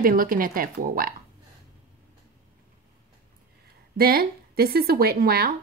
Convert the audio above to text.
Been looking at that for a while. Then this is the Wet n Wild.